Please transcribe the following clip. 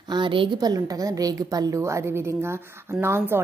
రేగిపళ్ళు ఉంటాయి కదా, రేగిపళ్ళు, అదేవిధంగా నాన్ సాల్ట్.